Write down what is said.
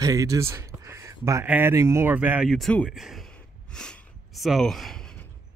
Pages by adding more value to it. So.